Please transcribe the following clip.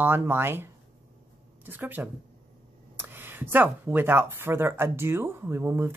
On my description. So without further ado, we will move